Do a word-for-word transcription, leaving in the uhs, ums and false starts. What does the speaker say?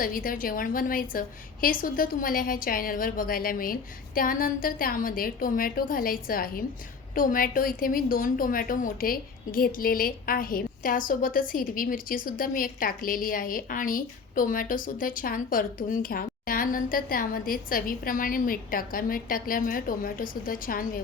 चवीदार जेवण बनवायचं हे सुद्धा तुम्हाला ह्या चॅनलवर बघायला मिळेल. त्यानंतर त्यामध्ये टोमॅटो घालायचं आहे. टोमॅटो इथे मी दोन टोमॅटो मोठे घेतलेले आहे. त्यासोबतच हिरवी मिरचीसुद्धा मी एक टाकलेली आहे आणि टोमॅटोसुद्धा छान परतून घ्या. त्यानंतर त्यामध्ये चवीप्रमाणे मीठ टाका. मीठ टाकल्यामुळे टोमॅटोसुद्धा छान.